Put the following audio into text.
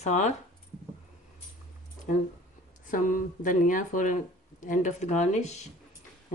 Saag and some dhania for end of the garnish.